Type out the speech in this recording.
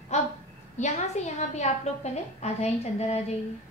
अब यहाँ से यहाँ भी आप लोग पहले आधा इंच अंदर आ जाइए।